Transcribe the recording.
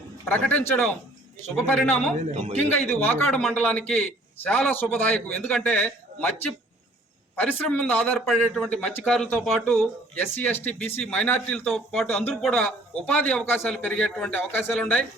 ప్రకటించడం శుభపరిణామం. ముఖ్యంగా ఇది వాకాడు మండలానికి చాలా శుభదాయకం. ఎందుకంటే మత్స్య పరిశ్రమ మీద ఆధారపడేటువంటి మత్స్యకారులతో పాటు SC, ST, BC మైనార్టీలతో పాటు అందరూ కూడా ఉపాధి అవకాశాలు పెరిగేటువంటి అవకాశాలు ఉన్నాయి.